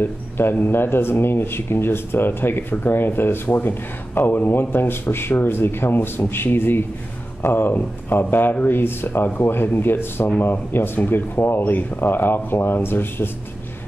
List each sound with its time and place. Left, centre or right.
0.0 s speech: left